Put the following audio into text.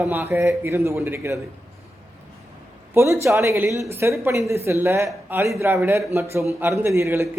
இருந்து கொண்டிருக்கிறது. பொது சாலைகளில் செருப்பணிந்து செல்ல ஆதிதிராவிடர் மற்றும் அருந்ததியர்களுக்கு.